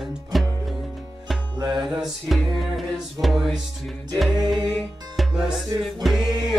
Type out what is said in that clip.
And pardon. Let us hear his voice today, lest if we